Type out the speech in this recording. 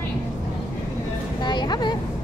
There you have it.